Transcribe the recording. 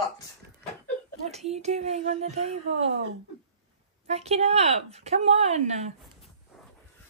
What are you doing on the table? Pack it up. Come on.